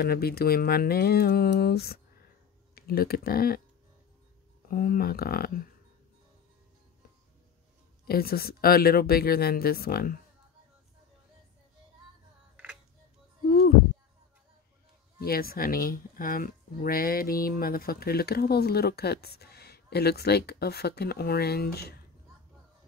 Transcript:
Gonna be doing my nails. Look at that. Oh my god. It's just a little bigger than this one. Ooh. Yes, honey. I'm ready, motherfucker. Look at all those little cuts. It looks like a fucking orange.